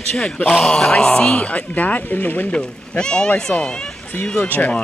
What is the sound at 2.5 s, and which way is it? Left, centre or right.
Speech, centre.